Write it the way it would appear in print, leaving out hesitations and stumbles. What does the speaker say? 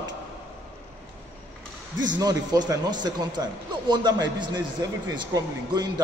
This is not the first time, not second time. No wonder my business is everything is crumbling, going down.